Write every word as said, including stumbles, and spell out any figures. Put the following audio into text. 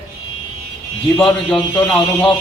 জীবন যন্ত্রণা অনুভব।